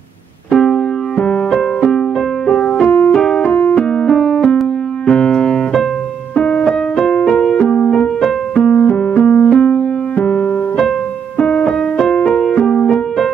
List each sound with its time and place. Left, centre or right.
0.5 s keyboard: centre
1.2 s music: left
2.8 s keyboard: left
3.2 s keyboard: left
3.5 s keyboard: left
3.9 s keyboard: centre
5.0 s piano: centre
6.3 s keyboard: left
7.1 s music: left
8.5 s keyboard: left
9.2 s music: left